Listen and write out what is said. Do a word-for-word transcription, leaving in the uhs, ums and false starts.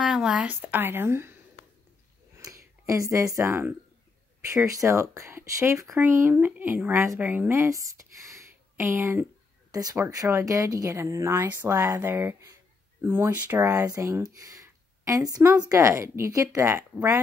My last item is this um, PureSilk Shave Cream in Raspberry Mist, and this works really good. You get a nice lather, moisturizing, and it smells good. You get that raspberry.